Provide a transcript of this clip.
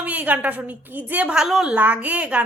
আমি এই গানটা শুনি, কি যে ভালো লাগে।